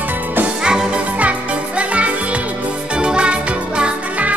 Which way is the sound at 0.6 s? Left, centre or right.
Centre.